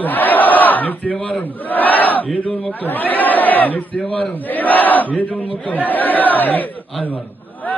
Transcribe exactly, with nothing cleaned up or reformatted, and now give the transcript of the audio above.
Next ఏ వారం? ఏ దేవుని మొక్కం? Next ఏ వారం? ఏ దేవుని మొక్కం? ఆదివారం.